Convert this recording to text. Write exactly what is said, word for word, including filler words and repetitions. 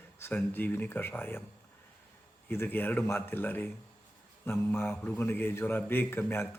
ಸಂಜೀವಿನಿ ಕಷಾಯಂ. ಇದಕ್ಕೆ ಎರಡು ಮಾತಿಲ್ಲ ರೀ. ನಮ್ಮ ಹುಡುಗನಿಗೆ ಜ್ವರ ಬೇಗ ಕಮ್ಮಿ ಆಗ್ತದೆ.